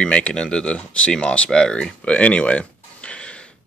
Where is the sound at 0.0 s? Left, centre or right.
Left.